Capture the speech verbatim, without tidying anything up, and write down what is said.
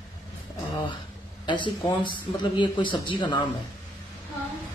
आ, ऐसी कौन, मतलब ये कोई सब्जी का नाम है? हाँ।